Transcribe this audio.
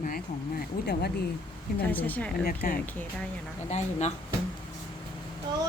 ไม้ของไม้อุ้ยแต่ว่าดีพี่นนท์ดู ใช่ใช่ใช่ บรรยากาศ โอเคได้อยู่นะ ก็ได้อยู่เนาะ โอ้